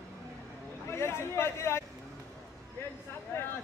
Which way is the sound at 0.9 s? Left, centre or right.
Left.